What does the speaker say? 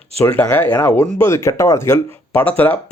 சொல்லிட்டாங்க. ஏன்னா 9 கெட்ட வார்த்தைகள் படத்தில்.